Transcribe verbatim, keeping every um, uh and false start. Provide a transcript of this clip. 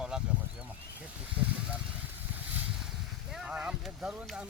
લાગે પછી એમાં કેટલી કેટલી લાંબી. હા, આમ એક ધારું હોય ને આમ.